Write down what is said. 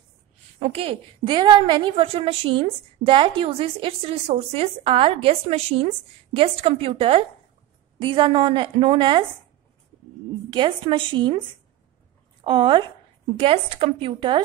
Okay, there are many virtual machines that uses its resources are guest machines, guest computer. These are known as guest machines or guest computers.